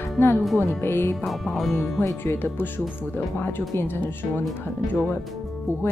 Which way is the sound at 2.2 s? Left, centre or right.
Left.